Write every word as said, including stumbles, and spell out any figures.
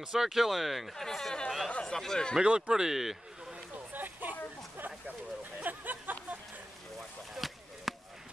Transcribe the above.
Start killing. Make it look pretty. Back up a little bit.